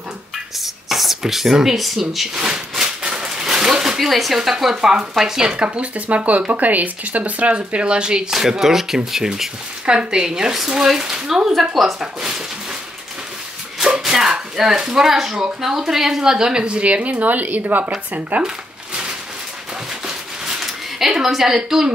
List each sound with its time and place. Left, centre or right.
0.6 s a sound: centre
4.1 s speech: centre; by 8.3 s right
8.3 s speech: centre
13.8 s slap: centre
14.6 s speech: centre; by 17.9 s right
20.6 s speech: centre